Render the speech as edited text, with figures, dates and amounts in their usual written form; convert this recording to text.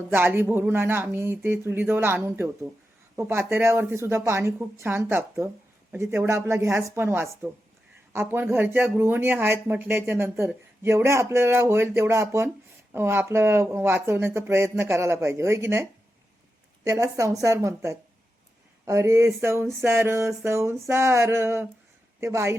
जाली भरून आणि आम्ही इथे चुलीजवळ आणून ठेवतो. तो पातेऱ्यावरती सुद्धा पाणी खूप छान तापतं, म्हणजे तेवढा आपला गॅस पण वाचतो. आपण घरच्या गृहिणी आहेत म्हटल्याच्या नंतर जेवढ्या आपल्याला होईल तेवढा आपण आपलं वाचवण्याचा प्रयत्न करायला पाहिजे, होय की नाही? त्याला संसार म्हणतात. अरे संसार संसार ते बाई.